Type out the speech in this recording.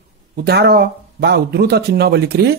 ଉଦ୍ଧାର ବା ଉଦ୍ଧୃତ ଚିହ୍ନ ବୋଲିକିରି।